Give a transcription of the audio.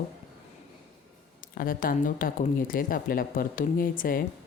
आता तांदूळ टाकून घेतले तर आपल्याला परतून घ्यायचं आहे.